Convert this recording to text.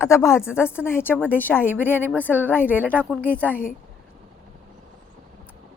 आता भाजत असताना ह्याच्यामध्ये शाही बिर्याणी मसाला राहिलेला टाकून घ्यायचा आहे.